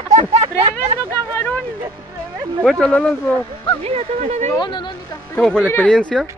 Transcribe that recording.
Tremendo camarón. Muéstralo, Alonso. Mira, tómalo de ahí. No, no, no, Nica. ¿Cómo fue la experiencia?